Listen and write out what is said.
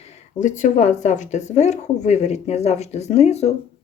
Лицьова завжди зверху, виворітня завжди знизу.